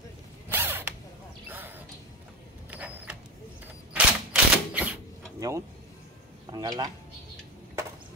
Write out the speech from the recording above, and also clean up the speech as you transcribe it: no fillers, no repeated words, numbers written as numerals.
Yun. Tanggal na.